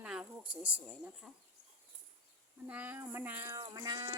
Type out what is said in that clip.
นาวลูกสวยๆนะคะ มะนาว มะนาว มะนา